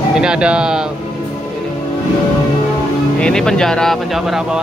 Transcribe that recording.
Ini ada ini penjara bawah.